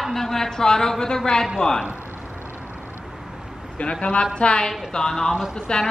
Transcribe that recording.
And I'm going to trot over the red one. It's going to come up tight. It's on almost the center